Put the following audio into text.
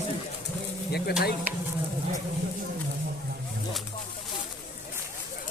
એક થાય.